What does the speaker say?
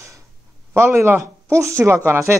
Vallila pussilakana.